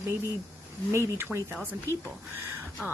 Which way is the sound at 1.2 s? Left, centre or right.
Right.